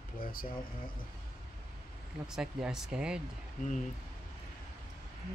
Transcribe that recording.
Place out, aren't they? Looks like they are scared.